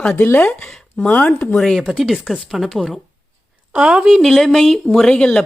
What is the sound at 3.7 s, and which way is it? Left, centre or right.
Speech, right.